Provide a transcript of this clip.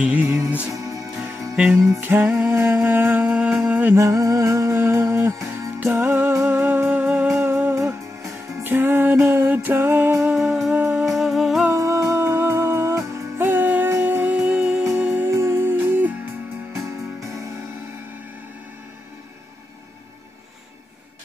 In Canada, Canada. Hey.